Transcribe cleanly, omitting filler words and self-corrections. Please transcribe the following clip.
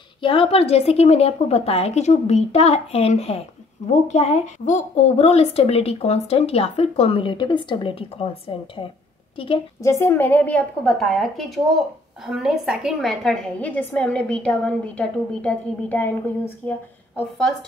यहाँ पर जैसे कि मैंने आपको बताया कि जो बीटा एन है वो क्या है, वो overall stability constant या फिर cumulative stability constant है, ठीक है। जैसे मैंने अभी आपको बताया कि जो हमने सेकंड मेथड है ये, जिसमें हमने beta 1, beta 2, beta 3, beta n को यूज़ किया और फर्स्ट।